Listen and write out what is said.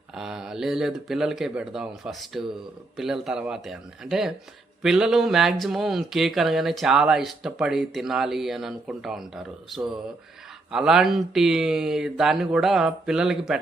లేదు లేదు పిల్లలకే పెడదాం ఫస్ట్, పిల్లల తర్వాతే అంది. అంటే పిల్లలు మ్యాక్సిమం కేక్ అనగానే చాలా ఇష్టపడి తినాలి అని అనుకుంటూ ఉంటారు. సో అలాంటి దాన్ని కూడా పిల్లలకి.